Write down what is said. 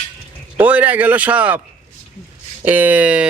ওইরা গেল সব। এ।